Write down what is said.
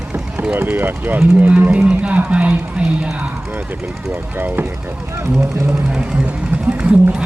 ตัวเรือยอดบัวหลวง ที่ไม่กล้าไปไทยา น่าจะเป็นตัวเก่านะครับ ตัวเจอไทยตัว